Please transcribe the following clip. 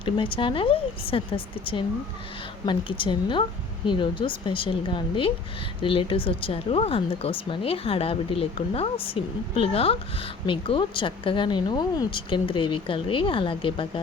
To my channel Saritha's kitchen. మన కిచెన్లో ఈరోజు స్పెషల్గా అండి, రిలేటివ్స్ వచ్చారు, అందుకోసమని హడావిడి లేకుండా సింపుల్గా మీకు చక్కగా నేను chicken gravy curry అలాగే బగారా.